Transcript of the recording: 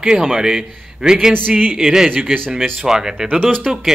के हमारे vacancy era education में स्वागत है। तो दोस्तों,